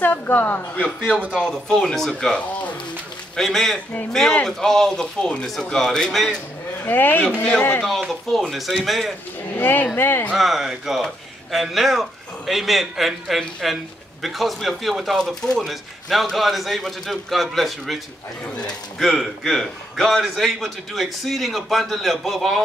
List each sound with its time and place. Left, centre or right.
0.0 s a woman's voice: left
1.2 s speech: right
1.7 s speech: centre
3.3 s a man's voice: centre
6.9 s a man's voice: left
8.3 s a man's voice: centre
9.6 s a man's voice: left
10.3 s a man's voice: centre
15.1 s a man's voice: centre
18.5 s speech: centre
18.9 s a man's voice: centre